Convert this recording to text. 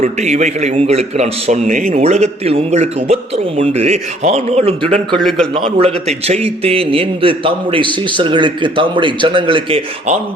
பொருட்டு இவைகளை உங்களுக்கு நான் சொன்னேன். உலகத்தில் உங்களுக்கு உபத்திரவம் உண்டு, ஆனாலும் திடன் கொள்ளுங்கள், நான் உலகத்தை ஜெயித்தேன் என்று தம்முடைய சீசர்களுக்கு, தம்முடைய ஜனங்களுக்கு.